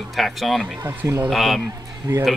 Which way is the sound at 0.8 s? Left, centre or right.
Right.